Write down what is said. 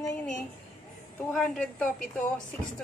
Ngayon eh. 200 to, pito, 6 to.